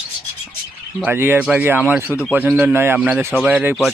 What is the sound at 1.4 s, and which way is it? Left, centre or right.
Speech, centre.